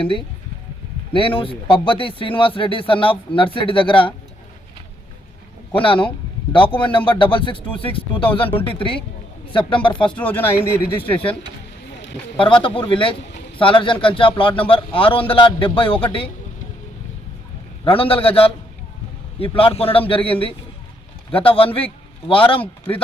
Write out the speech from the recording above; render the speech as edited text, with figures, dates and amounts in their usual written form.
నేను Pabbathi Srinivas Reddy son of Narsireddy దగ్గర కొన్నాను. Document number 6626 2023 September 1 రోజున అయింది రిజిస్ట్రేషన్. పర్వతపూర్ విలేజ్, సాలార్జంగ్ కంచ, ప్లాట్ నెంబర్ 671, 200 గజాలు ఈ ప్లాట్ కొనడం జరిగింది. గత 1 వీక్ వారం క్రితం.